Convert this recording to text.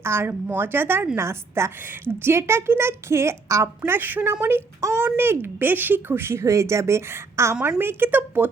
আর মজাদার নাস্তা, যেটা কিনা খেয়ে আপনার সোনামণি অনেক বেশি খুশি হয়ে যাবে। আমার মেয়েকে তো।